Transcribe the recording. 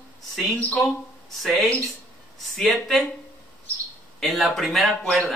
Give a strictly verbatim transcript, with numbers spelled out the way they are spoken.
cinco, seis, siete en la primera cuerda.